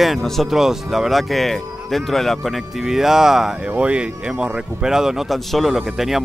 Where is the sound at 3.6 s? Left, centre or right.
Centre.